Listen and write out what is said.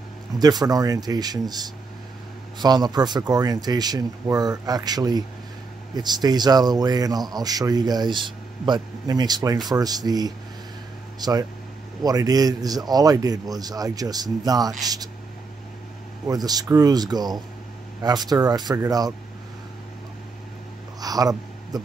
Different orientations. Found the perfect orientation where actually it stays out of the way, and I'll show you guys. But let me explain first. What I did is, all I did was I just notched where the screws go after I figured out how to the